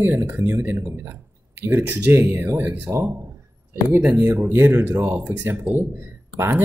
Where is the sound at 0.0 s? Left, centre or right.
Right.